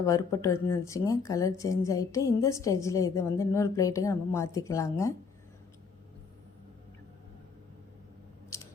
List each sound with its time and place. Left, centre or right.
0.0 s speech: centre
8.5 s scissors: centre